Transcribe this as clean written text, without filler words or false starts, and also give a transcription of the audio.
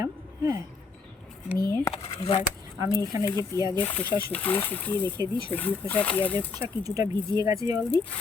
হ্যাঁ, নিয়ে এবার আমি এখানে যে পেঁয়াজের খোসা শুকিয়ে শুকিয়ে রেখে দিই, সবজির খোসা, পেঁয়াজের খোসা কিছুটা ভিজিয়ে গেছে জল দিই।